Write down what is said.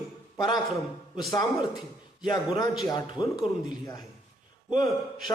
पराक्रम व सामर्थ्य या गुणांची आठवण करून दिली आहे व.